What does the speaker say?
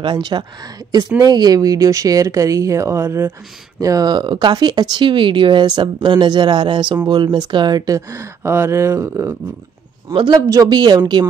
आकांक्षा, इसने ये video share करी है और काफ़ी अच्छी वीडियो है। सब नज़र आ रहा है, सुम्बुल में स्कर्ट और मतलब जो भी है उनकी।